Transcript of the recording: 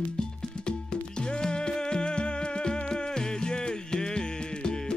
Yeah.